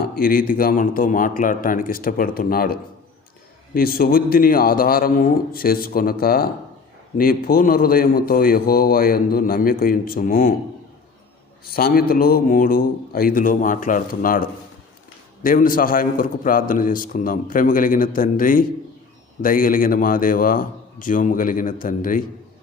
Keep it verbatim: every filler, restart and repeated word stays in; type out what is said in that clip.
ఈ రీతిగా మనతో మాట్లాడటానికి ఇష్టపడుతున్నాడు. నీ సుబుద్ధిని ఆధారము చేసుకొనక నీ పూర్ణ హృదయముతో యెహోవాయందు నమ్మికయుంచుము. సామెతలు మూడు ఐదులో మాట్లాడుతున్నాడు. దేవుని సహాయం కొరకు ప్రార్థన చేసుకుందాం. ప్రేమ కలిగిన తండ్రి, దయగలిగిన మా దేవ, జీవము కలిగిన తండ్రి.